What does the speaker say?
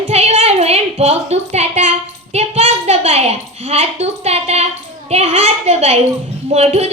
થયું આ રોયન પગ દુખતા હતા તે પગ દબાયા, હાથ દુખતા હતા તે હાથ દબાયું, મોઢું.